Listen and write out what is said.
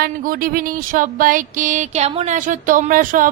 Good evening সবাইকে, কেমন আছো তোমরা সব?